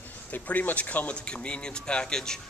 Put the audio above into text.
They pretty much come with the convenience package.